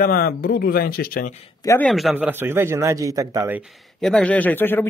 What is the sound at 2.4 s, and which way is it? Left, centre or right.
Speech, right.